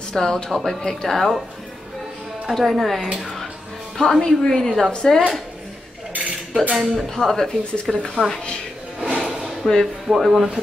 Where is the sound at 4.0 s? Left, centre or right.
Centre.